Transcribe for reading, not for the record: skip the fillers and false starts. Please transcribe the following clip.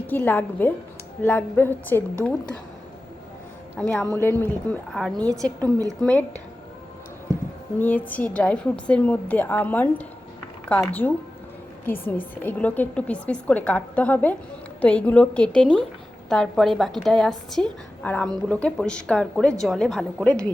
কি লাগবে? লাগবে হচ্ছে দুধ, আমি আমুলের মিল্ক, আর নিয়েছি একটু মিল্কমেড, নিয়েছি ড্রাই ফ্রুটসের মধ্যে আমন্ড, কাজু, কিশমিশ। এগুলোকে একটু পিস পিস করে কাটতে হবে, তো এইগুলো কেটে নিই, তারপরে বাকিটায় আসছি। আর আমগুলোকে পরিষ্কার করে জলে ভালো করে ধুয়ে।